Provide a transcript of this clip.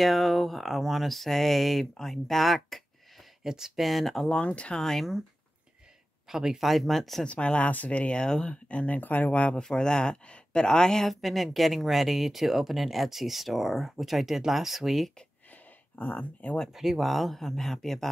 I want to say I'm back. It's been a long time, probably 5 months since my last video, and then quite a while before that. But I have been getting ready to open an Etsy store, which I did last week. It went pretty well. I'm happy about